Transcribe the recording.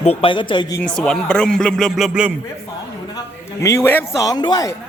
บุกไปก็เจอยิงสวนบรึมบรึมบรึมบรึมบรึม wave 2อยู่นะครับ มี wave 2ด้วย